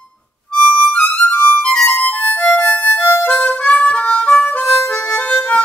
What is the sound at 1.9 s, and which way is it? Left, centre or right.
Music, left.